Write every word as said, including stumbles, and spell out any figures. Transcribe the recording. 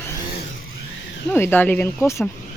Ну і далі він косе.